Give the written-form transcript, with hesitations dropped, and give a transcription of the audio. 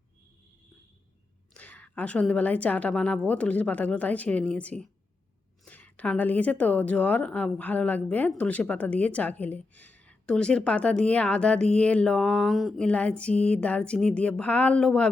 আর সন্ধ্যেবেলায় চাটা বানাবো, তুলসীর পাতাগুলো তাই ছিঁড়ে নিয়েছি। ঠান্ডা লেগেছে তো জ্বর, ভালো লাগবে তুলসী পাতা দিয়ে চা খেলে। তুলসীর পাতা দিয়ে, আদা দিয়ে, লং, ইলাচি, দারচিনি দিয়ে ভালোভাবে।